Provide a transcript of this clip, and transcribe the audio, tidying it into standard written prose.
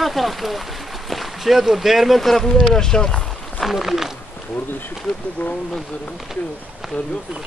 Tarafta. Şeye doğru, değirmen tarafının en aşağı kısmında bir yerde. Orada ışık yok mu? Babamın mezarı yok. Yok.